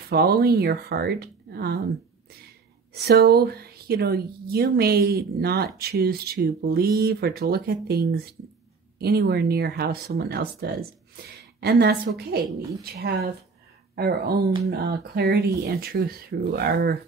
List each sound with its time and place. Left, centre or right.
0.1 s a woman's voice: right
2.9 s a woman's voice: right